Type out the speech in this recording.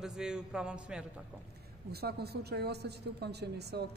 Razvijaju u pravom smjeru tako. U svakom slučaju ostaćete upamćeni sa ovog.